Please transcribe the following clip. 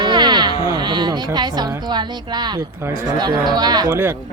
ครับพี่น้องครับ เลขท้ายสองตัวเลขล่าง เลขท้ายสองตัวตัวแรก